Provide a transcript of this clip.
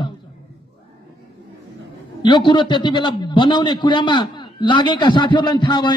यो कुरो त्यति बेला बनाउने कुरामा लागेका साथीहरूलाई थाहा भएन।